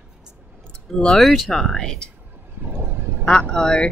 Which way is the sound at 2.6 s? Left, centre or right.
Right.